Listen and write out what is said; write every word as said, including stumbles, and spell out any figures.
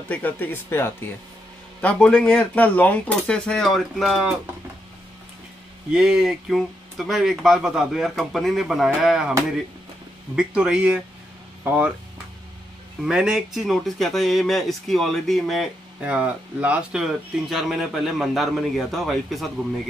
करते करते इस पे आती है। तो आप बोलेंगे यार इतना लॉन्ग प्रोसेस है और इतना ये क्यों? तो मैं एक बात बता दूं यार, कंपनी ने बनाया है, हमने बिक तो रही है। और मैंने एक चीज़ नोटिस किया था, ये मैं इसकी ऑलरेडी मैं लास्ट तीन चार महीने पहले मंदारमनी गया था वाइफ के साथ घूमने के।